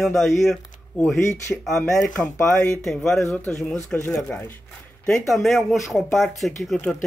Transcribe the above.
Aí o hit American Pie, tem várias outras músicas legais. Tem também alguns compactos aqui que eu tô tendo.